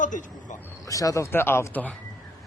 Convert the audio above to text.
Odejdź, kurwa. Сяду в те авто.